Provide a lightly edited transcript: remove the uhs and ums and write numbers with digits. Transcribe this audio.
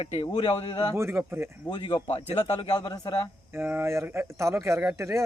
ಊರು ಯಾವ್ದಿದೆ? ಬೂದಿಗೊಪ್ಪ ರೀ. ಬೂದಿಗೊಪ್ಪ. ಜಿಲ್ಲಾ ತಾಲೂಕು ಯಾವ್ದು ಬರ್ತದೆ ಸರ? ತಾಲೂಕು ಯರಗಟ್ಟಿ ರೀ.